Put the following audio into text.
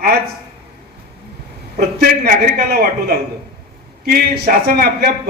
आज प्रत्येक नागरिकाला वाटू लागलं की शासन आपल्या.